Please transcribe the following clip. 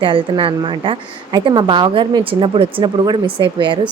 వెళ్తున్నాను అనమాట. అయితే మా బావగారు మేము చిన్నప్పుడు వచ్చినప్పుడు కూడా మిస్ అయిపోయారు.